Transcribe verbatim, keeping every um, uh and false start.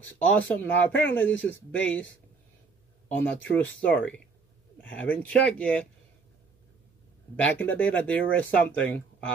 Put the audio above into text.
Awesome. Now, apparently this is based on a true story. I haven't checked yet. Back in the day, I did read something.